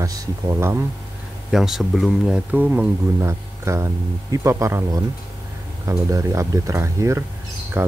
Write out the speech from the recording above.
Kolam yang sebelumnya itu menggunakan pipa paralon. Kalau dari update terakhir, kali